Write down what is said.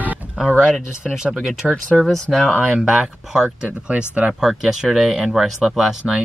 All right, I just finished up a good church service. Now I am back parked at the place that I parked yesterday and where I slept last night.